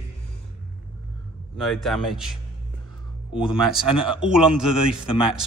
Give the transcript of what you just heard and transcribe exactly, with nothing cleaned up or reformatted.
No damage. All the mats, and all underneath the mats.